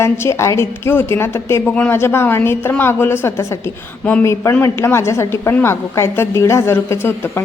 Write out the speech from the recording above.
त्यांची ॲड इतकी होती ना, तर ते बघून माझ्या भावाने तर मागवलं स्वतःसाठी. मग मी पण म्हटलं माझ्यासाठी पण मागू. काय तर 1500 रुपयाचं होतं पण.